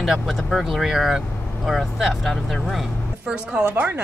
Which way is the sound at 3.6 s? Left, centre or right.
Right.